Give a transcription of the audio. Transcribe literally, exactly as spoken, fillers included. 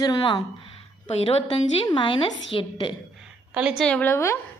இப்போ இருபத்தஞ்சி மைனஸ் எட்டு கழிச்சா எவ்வளவு?